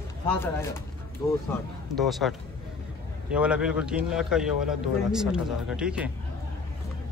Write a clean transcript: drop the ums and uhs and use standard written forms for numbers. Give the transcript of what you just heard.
260। 260। ये वाला बिल्कुल 3 लाख का, ये वाला 2,60,000 का, ठीक है।